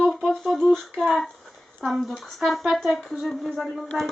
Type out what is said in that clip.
Pod poduszkę, tam do skarpetek, żeby zaglądali.